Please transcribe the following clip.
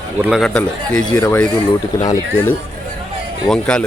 ఉర్లగడ్డలు కేజీ 25, నూటికి 4 కేలు. వంకాయలు.